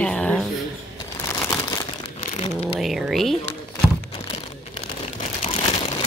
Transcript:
Have Larry.